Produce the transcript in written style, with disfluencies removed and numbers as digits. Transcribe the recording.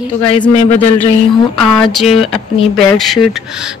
तो गाइज़ मैं बदल रही हूँ आज अपनी बेडशीट।